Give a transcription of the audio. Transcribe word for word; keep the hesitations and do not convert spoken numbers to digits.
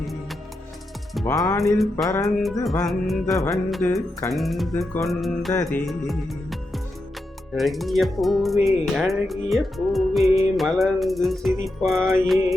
வானில் பறந்து வந்த வண்டு கண்டு கொண்டதே. அழகிய பூவே அழகிய பூவே மலர்ந்து சிரிப்பாயே.